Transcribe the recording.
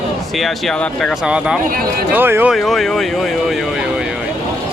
86,000 টাকা চাওয়া দাম। ওই ওই ওই ওই ওই ওই ওই ওই ওই।